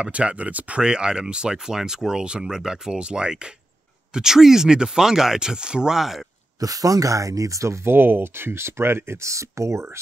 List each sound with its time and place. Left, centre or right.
0.0 s speech: right
0.8 s speech: centre
5.9 s speech: centre
7.1 s speech: right
7.8 s speech: right